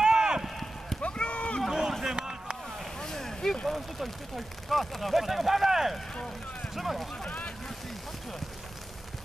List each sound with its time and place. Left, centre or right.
0.0 s run: centre
1.0 s a sound: left
1.7 s run: centre
2.1 s boat: right
3.0 s vehicle: centre
3.6 s speech: centre
7.2 s boat: left